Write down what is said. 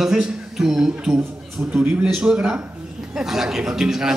Entonces, tu futurible suegra, a la que no tienes ganas.